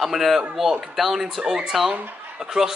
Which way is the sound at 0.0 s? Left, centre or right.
Centre.